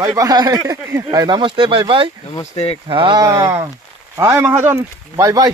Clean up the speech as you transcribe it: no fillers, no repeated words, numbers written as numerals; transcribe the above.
Bye bye. Hai, namaste, bye bye. Namaste. Hai, mahajon. Bye bye.